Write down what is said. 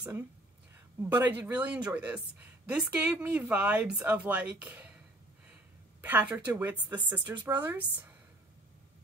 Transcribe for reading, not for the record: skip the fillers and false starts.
But I did really enjoy this. This gave me vibes of like Patrick DeWitt's The Sisters Brothers.